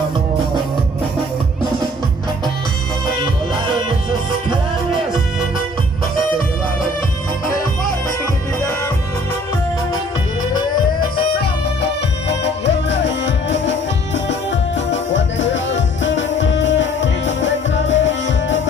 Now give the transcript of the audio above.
Amor. Y volaron esas calandrias, se llevaron el amor, chiquitita. Eso. Y otra vez. Juan de Dios.